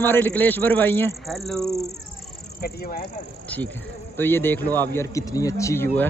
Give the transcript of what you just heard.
हमारे निकलेश्वर भाई हैं। हेलो। ठीक है, तो ये देख लो आप यार कितनी अच्छी व्यू है।